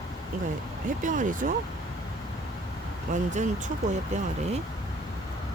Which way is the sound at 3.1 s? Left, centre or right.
Right.